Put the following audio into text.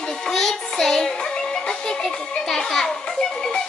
The green say.